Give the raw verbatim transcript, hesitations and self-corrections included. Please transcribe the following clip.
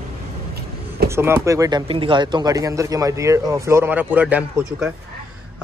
सो मैं आपको एक बार डैम्पिंग दिखा देता हूँ गाड़ी के अंदर कि हमारी रियर फ्लोर हमारा पूरा डैम्प हो चुका है।